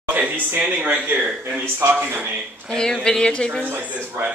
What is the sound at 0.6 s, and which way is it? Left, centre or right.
Speech, right.